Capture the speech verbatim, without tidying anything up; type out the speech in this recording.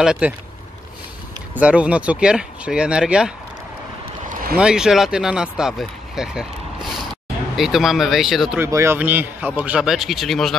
Zalety. Zarówno cukier, czyli energia, no i żelatyna na stawy. Hehe. I tu mamy wejście do trójbojowni obok żabeczki, czyli można